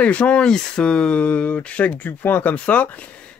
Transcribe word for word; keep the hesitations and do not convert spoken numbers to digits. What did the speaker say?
Les gens, ils se checkent du poing comme ça.